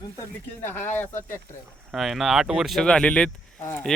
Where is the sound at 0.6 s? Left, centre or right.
Left.